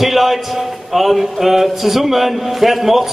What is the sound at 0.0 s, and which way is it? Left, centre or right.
A man's voice, centre.